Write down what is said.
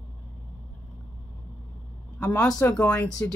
I'm also going to